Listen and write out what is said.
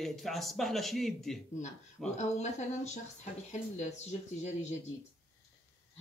يدفعها الصباح العشية يديه. نعم. أو مثلا شخص حاب يحل سجل تجاري جديد.